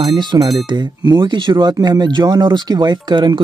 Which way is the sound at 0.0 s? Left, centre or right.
Right.